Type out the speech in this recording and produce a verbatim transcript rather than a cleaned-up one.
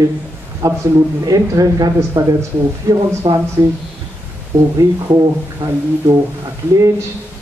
Absoluten Endrang hat es bei der zweihundertvierundzwanzig Orico Calido Athlet.